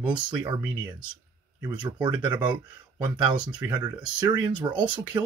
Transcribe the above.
Mostly Armenians. It was reported that about 1,300 Assyrians were also killed.